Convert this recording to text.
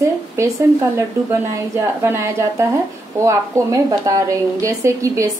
बेसन का लड्डू बनाया जाता है वो आपको मैं बता रही हूँ। जैसे कि बेसन।